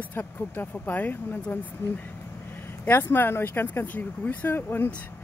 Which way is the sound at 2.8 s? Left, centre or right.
Left.